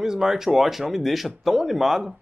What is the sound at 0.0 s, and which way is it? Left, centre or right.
Speech, centre.